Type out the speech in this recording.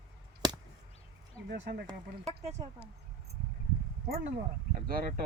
उद्या संध्याकाळपर्यंत. त्याच्यावर पण. फोड ना जोरात. अरे जोरात.